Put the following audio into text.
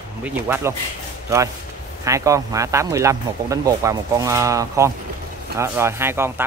Không biết nhiêu watt luôn. Rồi hai con mã 85, một con đánh bột và một con khon. Đó, rồi hai con.